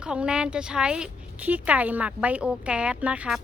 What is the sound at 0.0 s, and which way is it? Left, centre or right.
A woman's voice, centre.